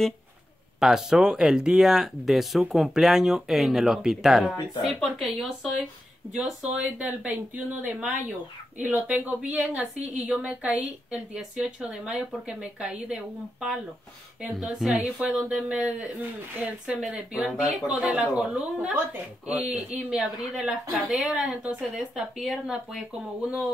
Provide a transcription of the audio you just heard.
Pasó el día de su cumpleaños en el hospital. Sí, porque yo soy del 21 de mayo y lo tengo bien así, y yo me caí el 18 de mayo porque me caí de un palo. Entonces ahí fue donde se me desvió el disco de la columna y me abrí de las caderas. Entonces de esta pierna, pues como uno